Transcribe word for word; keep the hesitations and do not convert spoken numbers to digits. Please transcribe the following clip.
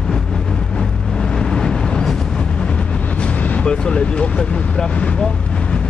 Por eso les digo que es muy práctico.